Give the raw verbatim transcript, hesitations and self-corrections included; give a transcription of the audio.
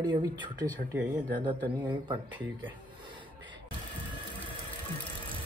अभी छोटी छोटी हुई है, ज़्यादा तो नहीं हुई पर ठीक है।